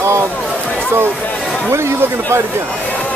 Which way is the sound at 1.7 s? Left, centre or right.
Right.